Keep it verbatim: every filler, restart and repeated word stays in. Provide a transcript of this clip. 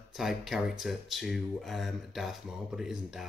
Type character to um, Darth Maul, but it isn't Darth.